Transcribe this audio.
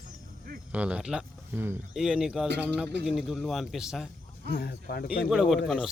అలా. అట్లా. ఇక నీకు అవసరం ఉన్నప్పుడు ఇన్ని దుడ్లు పంపిస్తా, ఇవి కూడా కొట్టుకొని వస్తా.